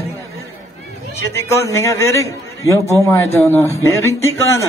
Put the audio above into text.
Shu dikon menga bering. Yo'q, bo'lmaydi uni. Bering dikoni.